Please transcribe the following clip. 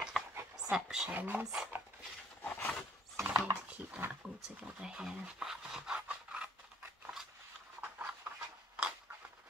sections. So I'm going to keep that all together here.